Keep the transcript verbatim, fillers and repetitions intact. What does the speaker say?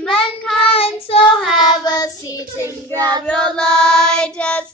Humankind, so have a seat and grab your light as.